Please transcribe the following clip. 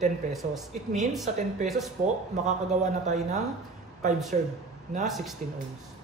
10 pesos. It means sa 10 pesos po, makakagawa na tayo ng 5 serve na 16 ounce.